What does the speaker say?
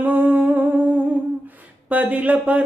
పదిల.